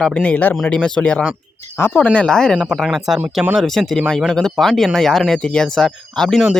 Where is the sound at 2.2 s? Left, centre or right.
Centre.